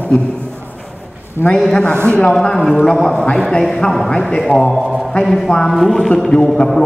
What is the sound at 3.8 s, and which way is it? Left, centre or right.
Speech, left.